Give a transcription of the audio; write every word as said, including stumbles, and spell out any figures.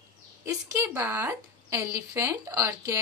इसके बाद एलिफेंट और कैट।